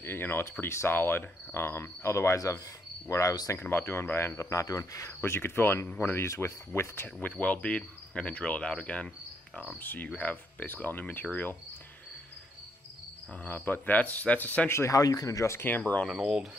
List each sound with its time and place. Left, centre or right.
0.0 s cricket: left
3.1 s speech: left
3.5 s cricket: left
4.4 s speech: left
5.9 s cricket: left
6.2 s cricket: left
7.2 s cricket: left
13.3 s cricket: left
14.7 s speech: left
15.5 s cricket: left
16.1 s speech: centre